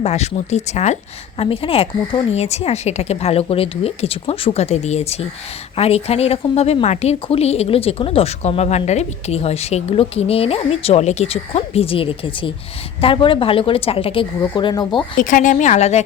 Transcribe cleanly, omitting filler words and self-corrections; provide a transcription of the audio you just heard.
বাসমতি চাল আমি এখানে এক মুঠো নিয়েছি আর সেটাকে ভালো করে ধুয়ে কিছুক্ষণ শুকাতে দিয়েছি। আর এখানে এরকমভাবে মাটির খুলি, এগুলো যে কোনো দশকর্মা ভাণ্ডারে বিক্রি হয়, সেগুলো কিনে এনে আমি জলে কিছুক্ষণ ভিজিয়ে রেখেছি। তারপরে ভালো করে চালটাকে গুঁড়ো করে নেবো। এখানে আমি আলাদা।